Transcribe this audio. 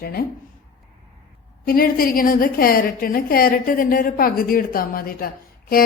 പിന്നെ എടുത്തിരിക്കുന്നത് ക്യാരറ്റാണ്. ക്യാരറ്റ് ഇതിന്റെ ഒരു പകുതി എടുത്താൽ മതി കേട്ടോ.